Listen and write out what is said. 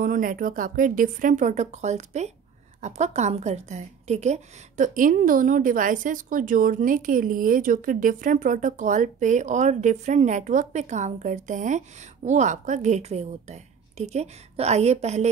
दोनों नेटवर्क आपके different protocols पे आपका काम करता है, ठीक है। तो इन दोनों डिवाइसेस को जोड़ने के लिए जो कि डिफरेंट प्रोटोकॉल पे और डिफरेंट नेटवर्क पे काम करते हैं वो आपका गेटवे होता है, ठीक है। तो आइए पहले।